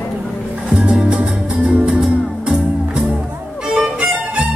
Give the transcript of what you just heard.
(no speech)